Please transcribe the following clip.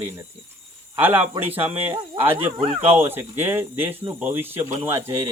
નથી. હાલ આપણી સામે આ જે ભૂલકાઓ છે, જે દેશનું ભવિષ્ય બનવા જઈ